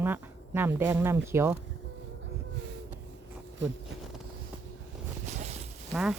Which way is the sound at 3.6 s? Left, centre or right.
Right.